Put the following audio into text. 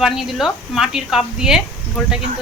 বানিয়ে দিল মাটির কাপ দিয়ে। ঝোলটা কিন্তু।